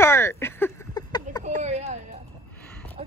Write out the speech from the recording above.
Cart. The core, yeah.